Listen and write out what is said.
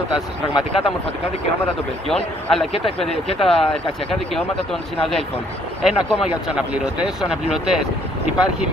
Πραγματικά τα μορφωτικά δικαιώματα των παιδιών, αλλά και τα εργασιακά δικαιώματα των συναδέλφων. Ένα ακόμα για τους αναπληρωτές. Στους αναπληρωτές υπάρχει